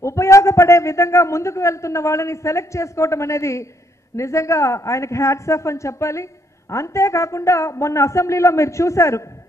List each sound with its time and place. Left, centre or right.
0.0 s a man's voice: left